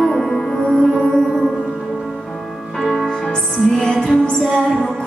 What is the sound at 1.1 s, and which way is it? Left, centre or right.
Music, centre.